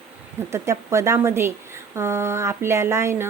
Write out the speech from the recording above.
तर त्या पदामध्ये आपल्याला आहे ना.